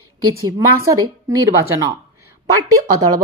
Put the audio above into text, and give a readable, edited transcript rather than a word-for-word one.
କିଛି ମାସରେ ନିର୍ବାଚନ। ପାର୍ଟି ଅଦଳ।